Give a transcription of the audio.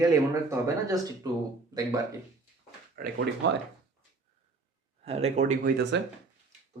মনে রাখতে হবে না, জাস্ট একটু দেখবা আর কি। রেকর্ডিং হয়, হ্যাঁ, রেকর্ডিং হইতেছে। তো।